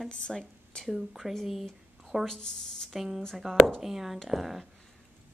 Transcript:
It's like two crazy horse things I got, and.